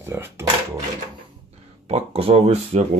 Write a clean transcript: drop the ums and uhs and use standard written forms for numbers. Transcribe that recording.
Tästä on tuonne. Pakko se on vissi joku.